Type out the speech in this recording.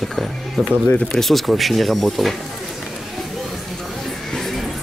Такая. Но, правда, эта присоска вообще не работала.